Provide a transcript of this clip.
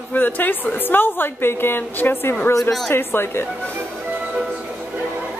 It tastes, it smells like bacon. She's gonna see if it really does taste like it.